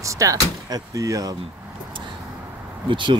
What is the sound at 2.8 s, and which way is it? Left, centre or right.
Speech, right.